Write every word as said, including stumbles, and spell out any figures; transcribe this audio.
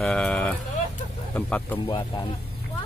Eh, tempat pembuatan.